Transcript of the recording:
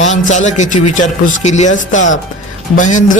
वाहन चालक याची विचारपूस केली असता महेंद्र.